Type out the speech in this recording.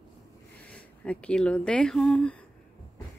Aquí lo dejo.